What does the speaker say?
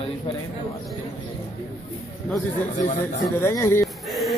No, si le dan el río.